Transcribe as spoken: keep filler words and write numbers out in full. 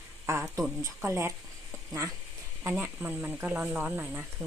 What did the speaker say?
ตุ๋นช็อกโกแลต นะ อันเนี้ยมันมันก็ร้อนๆหน่อยนะคือ